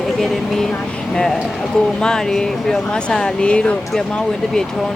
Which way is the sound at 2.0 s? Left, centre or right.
Centre.